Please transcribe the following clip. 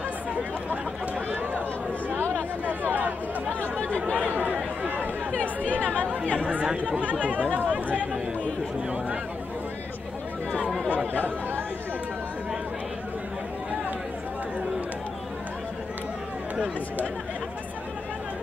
Cristina, ma non è neanche proprio tutto il bene, proprio sono, non ci sono con la terra.